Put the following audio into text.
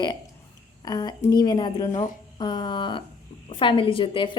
ನೀವೇನಾದ್ರೂ ಫ್ಯಾಮಿಲಿ ಜೊತೆ.